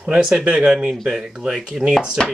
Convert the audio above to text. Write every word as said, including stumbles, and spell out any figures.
When I say big, I mean big. Like, it needs to be.